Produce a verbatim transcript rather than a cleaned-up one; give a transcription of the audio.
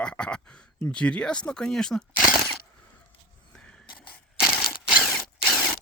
Интересно, конечно.